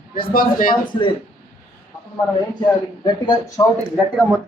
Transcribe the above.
Response లేదు. Response లేదు. అప్పుడు మనం ఏం చేయాలి? గట్టిగా షౌటింగ్, గట్టిగా.